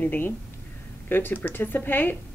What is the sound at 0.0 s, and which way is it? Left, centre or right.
A woman's voice, left.